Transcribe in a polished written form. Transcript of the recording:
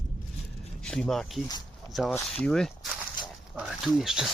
Ślimaki załatwiły, ale tu jeszcze